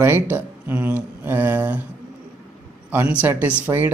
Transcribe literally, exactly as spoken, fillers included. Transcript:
Write um, uh, unsatisfied.